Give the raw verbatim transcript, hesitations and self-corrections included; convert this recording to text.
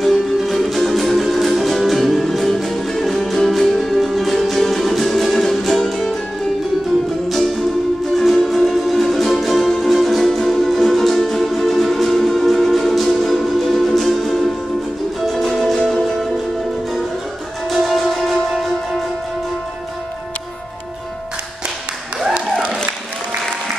(no speech)